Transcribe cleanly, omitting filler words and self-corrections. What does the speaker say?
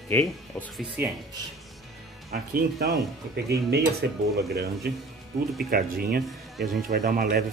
Ok? É o suficiente. Aqui então, eu peguei meia cebola grande, tudo picadinha, e a gente vai dar uma leve